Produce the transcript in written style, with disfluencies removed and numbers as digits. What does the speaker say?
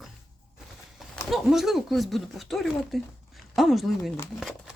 Ну, можливо, колись буду повторювати, а можливо, і не буду.